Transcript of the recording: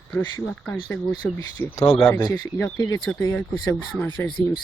Prosiła każdego osobiście. To gadej. Przecież ja tyle, co to jajko se usmażę, zjem.